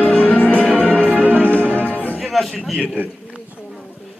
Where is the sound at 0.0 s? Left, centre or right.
Left.